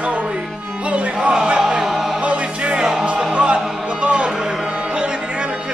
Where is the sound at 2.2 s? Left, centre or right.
Right.